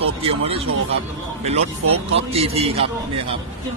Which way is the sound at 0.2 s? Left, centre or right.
Centre.